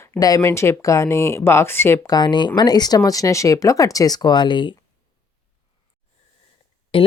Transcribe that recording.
Diamond shape కానీ box shape కానీ మన ఇష్టం వచ్చిన షేప్లో కట్ చేసుకోవాలి. ఇలా.